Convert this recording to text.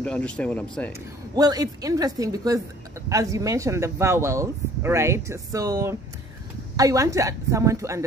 Understand what I'm saying. Well, it's interesting because, as you mentioned, the vowels, right? So I want someone to understand.